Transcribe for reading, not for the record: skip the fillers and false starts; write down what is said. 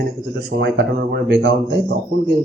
কিছুটা সময় কাটানোর পরে ব্রেকআউট দেয়, তখন কিন্তু।